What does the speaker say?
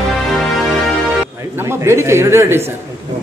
ನಮ್ಮ ಬೇಡಿಕೆ ಎರಡೆರಡೇ ಸರ್.